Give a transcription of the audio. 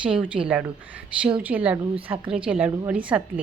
शेवचे लाडू, साखरेचे लाडू आणि सातले.